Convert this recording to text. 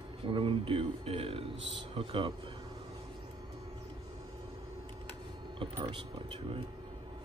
What I'm going to do is hook up a power supply to it.